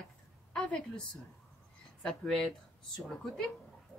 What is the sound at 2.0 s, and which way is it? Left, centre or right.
Speech, centre.